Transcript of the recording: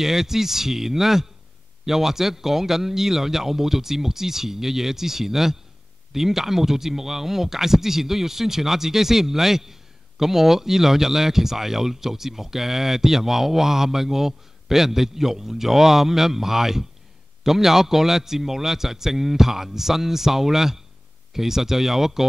嘢之前呢，又或者講緊呢兩日我冇做節目之前嘅嘢之前呢，點解冇做節目啊？咁我解釋之前都要宣傳下自己先，唔理。咁我呢兩日呢，其實係有做節目嘅。啲人話：哇，係咪我俾人哋用咗啊？咁樣唔係。咁有一個呢節目呢，就係政壇新秀呢，其實就有一個。